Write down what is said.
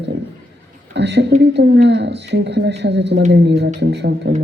আশা করি তোমরা শৃঙ্খলার সাথে তোমাদের নির্বাচন সম্পন্ন।